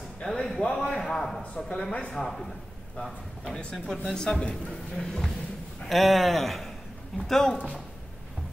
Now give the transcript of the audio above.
Ela é igual à errada, só que ela é mais rápida. Tá? Então isso é importante saber. Então,